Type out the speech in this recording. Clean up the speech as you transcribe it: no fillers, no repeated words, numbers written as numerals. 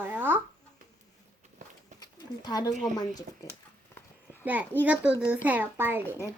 다른 거 만질게. 네, 이것도 넣으세요, 빨리. 네.